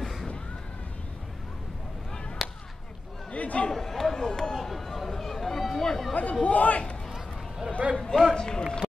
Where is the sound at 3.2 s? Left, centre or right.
Left.